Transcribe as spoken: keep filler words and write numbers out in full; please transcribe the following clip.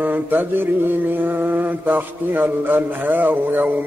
تَجْرِي مِن تَحْتِهَا الْأَنْهَارُ يَوْمَ.